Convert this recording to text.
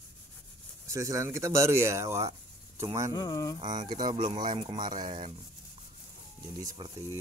Silsilah kita baru ya, Wak. Cuman kita belum lem kemarin. Jadi seperti